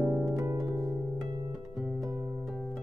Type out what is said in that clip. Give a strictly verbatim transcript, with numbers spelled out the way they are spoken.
(no speech)